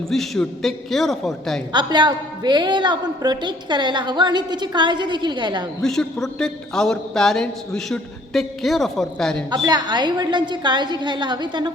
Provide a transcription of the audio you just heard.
We should take care of our time. आपल्या वेळेला आपण प्रोटेक्ट करायला हवं आणि त्याची काळजी देखील घ्यायला हवी. We should protect our parents. We should take care of our parents. आपल्या आई वडिलांची काळजी घ्यायला हवी, त्यांना.